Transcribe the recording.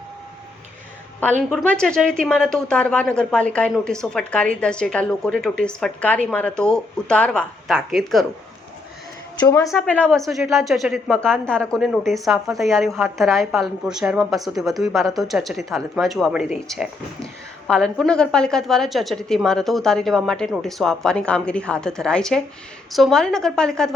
પાલનપુરમાં જર્જરિત ઇમારતો ઉતારવા નગરપાલિકાએ નોટિસો ફટકારી. 10 જેટલા લોકોને નોટિસ ફટકારી ઇમારતો ઉતારવા તાકીદ કરો. ચોમાસા પહેલા 200 જેટલા જર્જરિત મકાન ધારકોને નોટિસ આપવા તૈયારીઓ હાથ ધરાઈ. પાલનપુર શહેરમાં 200થી વધુ ઇમારતો જર્જરિત હાલતમાં જોવા મળી રહી છે. પાલનપુર નગરપાલિકા દ્વારા જર્જરિત ઇમારતો ઉતારી લેવા માટે નોટિસો આપવાની કામગીરી હાથ ધરાઈ છે. સોમવારે નગરપાલિકા.